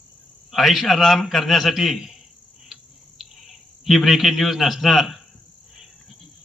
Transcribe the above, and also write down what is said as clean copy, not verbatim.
ऐश आराम करण्यासाठी ही breaking news नसणार.